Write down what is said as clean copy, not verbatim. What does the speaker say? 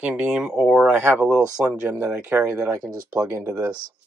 Beam, or I have a little Slim Jim that I carry that I can just plug into this.